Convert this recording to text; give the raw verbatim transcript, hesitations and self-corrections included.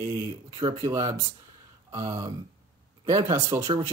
A Q R P Labs um, bandpass filter, which